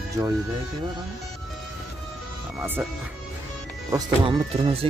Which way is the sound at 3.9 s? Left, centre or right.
Centre.